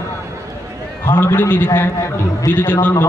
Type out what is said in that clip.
हड़बड़ी नहीं दिखाए। बिदु चंदन।